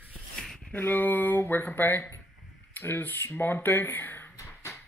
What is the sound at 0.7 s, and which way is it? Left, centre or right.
Speech, left.